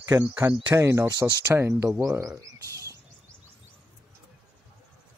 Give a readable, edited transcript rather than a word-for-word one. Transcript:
Can contain or sustain the words.